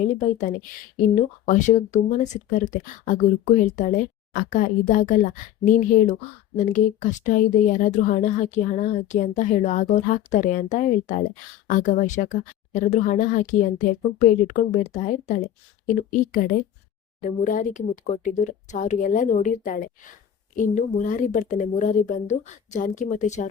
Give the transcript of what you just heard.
ಹೇಳಿ ಬೈತಾನೆ. ಇನ್ನು ವೈಶಾಖಕ್ಕೆ ತುಂಬಾ ಸಿಟ್ಟು ಬರುತ್ತೆ. ಆಗ ರುಕ್ಕು ಹೇಳ್ತಾಳೆ, ಅಕ್ಕ ಇದಾಗಲ್ಲ, ನೀನು ಹೇಳು, ನನಗೆ ಕಷ್ಟ ಇದೆ, ಯಾರಾದರೂ ಹಣ ಹಾಕಿ ಹಣ ಹಾಕಿ ಅಂತ ಹೇಳು, ಆಗ ಅವ್ರು ಹಾಕ್ತಾರೆ ಅಂತ ಹೇಳ್ತಾಳೆ. ಆಗ ವೈಶಾಖ ಯಾರಾದರೂ ಹಣ ಹಾಕಿ ಅಂತ ಹೇಳ್ಕೊಂಡು ಪೇಡ್ ಇಟ್ಕೊಂಡು ಬೇಡ್ತಾ ಇರ್ತಾಳೆ. ಇನ್ನು ಈ ಕಡೆ ಮುರಾರಿಗೆ ಮುತ್ತು ಕೊಟ್ಟಿದ್ದು ಚಾರು ಎಲ್ಲ ನೋಡಿರ್ತಾಳೆ. ಇನ್ನು ಮುರಾರಿ ಬರ್ತಾನೆ. ಮುರಾರಿ ಬಂದು ಜಾನಕಿ ಮತ್ತು ಚಾರು.